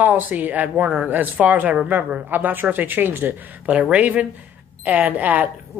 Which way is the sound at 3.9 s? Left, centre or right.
Centre.